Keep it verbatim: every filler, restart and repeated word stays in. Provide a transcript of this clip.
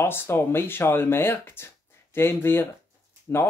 Was der Michal merkt, dem wir